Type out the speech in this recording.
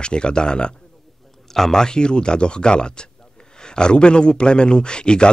Današnjega dana. A Mahiru dadoh Galad. A Rubenovu plemenu i